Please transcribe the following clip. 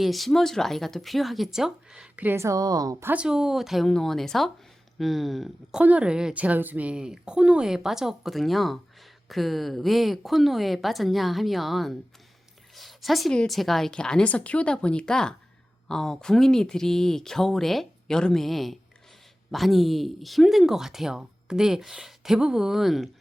심어줄 아이가 또 필요하겠죠? 그래서 파주 다육농원에서 코너를 제가 요즘에 코노에 빠졌거든요. 왜 코노에 빠졌냐 하면 사실 제가 이렇게 안에서 키우다 보니까 국민이들이 겨울에 여름에 많이 힘든 것 같아요. 근데 대부분